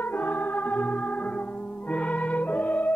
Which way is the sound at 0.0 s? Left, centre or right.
Left.